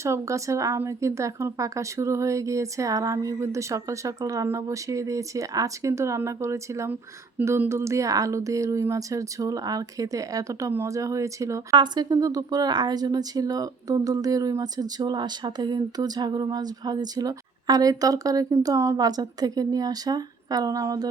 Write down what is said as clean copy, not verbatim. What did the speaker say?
সব গাছের আমে কিন্তু এখন পাকা শুরু হয়ে গিয়েছে। আর আমিও কিন্তু সকাল সকাল রান্না বসিয়ে দিয়েছি। আজ কিন্তু রান্না করেছিলাম দুন্দুল দিয়ে আলু দিয়ে রুই মাছের ঝোল, আর খেতে এতটা মজা হয়েছিল। আজকে কিন্তু দুপুরের আয়োজনে ছিল দুন্দুল দিয়ে রুই মাছের ঝোল, আর সাথে কিন্তু ঝাগরু মাছ ভাজি ছিল। আর এই তরকারি কিন্তু আমার বাজার থেকে নিয়ে আসা, কারণ আমাদের।